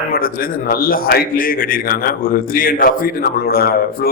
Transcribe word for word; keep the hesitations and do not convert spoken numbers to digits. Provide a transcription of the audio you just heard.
மட்டத்துலேருந்து நல்ல ஹைட்லேயே கட்டியிருக்காங்க. ஒரு three and half feet நம்மளோட ஃப்ளோர்.